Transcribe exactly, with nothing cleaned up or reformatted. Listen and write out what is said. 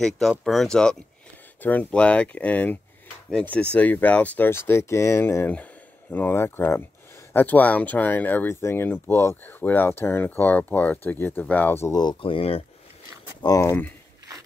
Caked up, burns up, turns black, and makes it so your valves start sticking and, and all that crap. That's why I'm trying everything in the book without tearing the car apart to get the valves a little cleaner. Um,